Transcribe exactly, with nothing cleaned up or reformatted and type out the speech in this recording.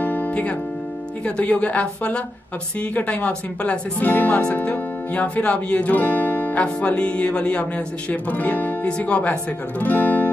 ठीक है ठीक है। तो ये हो गया एफ वाला। अब सी का टाइम आप सिंपल ऐसे सी भी मार सकते हो, या फिर आप ये जो एफ वाली ये वाली आपने ऐसे शेप पकड़ी है इसी को आप ऐसे कर दो।